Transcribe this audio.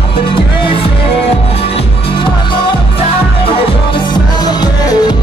One more time, we're gonna celebrate.